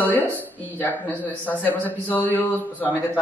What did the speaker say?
Y ya con eso es hacer los episodios, pues obviamente.